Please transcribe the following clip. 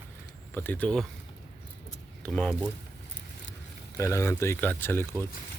Pati ito oh. Tumabon. Kailangan to i-cut sa likod.